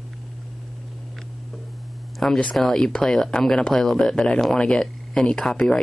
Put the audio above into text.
I'm just going to let you play. I'm going to play a little bit, but I don't want to get any copyright.